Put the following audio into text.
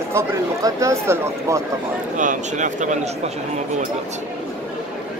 القبر المقدس للأقباط طبعا. مش هنعرف طبعا نشوف عشان هم جوه دلوقتي.